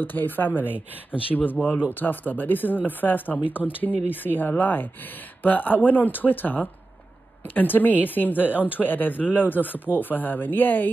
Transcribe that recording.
Okay family and she was well looked after. But this isn't the first time we continually see her lie. But I went on Twitter, and to me, it seems that on Twitter there's loads of support for her and yay,